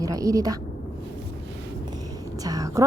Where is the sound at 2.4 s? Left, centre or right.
Centre.